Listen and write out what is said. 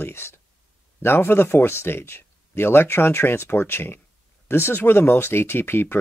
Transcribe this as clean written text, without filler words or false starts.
Now for the fourth stage, the electron transport chain. This is where the most ATP